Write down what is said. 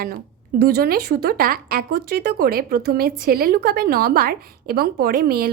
দুজনের সুতোটা একত্রিত করে প্রথমে ছেলে লুকাবে 9 বার এবং পরে মেয়ে।